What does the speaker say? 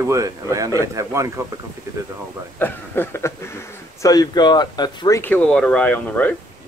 They were, and they only had to have one cup of coffee to do the whole day. So you've got a 3 kilowatt array on the roof.